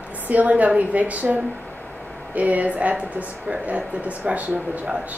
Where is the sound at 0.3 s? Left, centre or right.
Right.